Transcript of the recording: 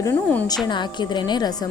ಹುಣಸೆಹಣ್ಣು ಹಾಕಿದ್ರೇ ರಸಮ್.